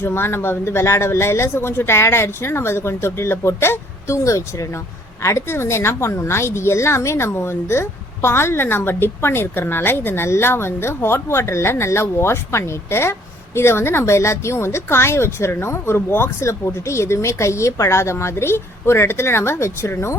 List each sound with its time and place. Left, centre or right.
0.0 s a woman's voice: left